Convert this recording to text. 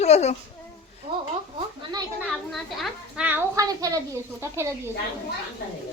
ও ও ও না, এখানে আগুন আছে। হ্যাঁ হ্যাঁ, ওখানে ফেলে দিয়েছো, ওটা ফেলে দিয়েছো।